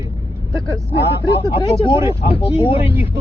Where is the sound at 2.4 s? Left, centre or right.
Left.